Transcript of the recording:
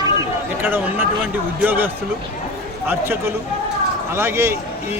ఇక్కడ ఉన్నటువంటి ఉద్యోగస్తులు, అర్చకులు, అలాగే ఈ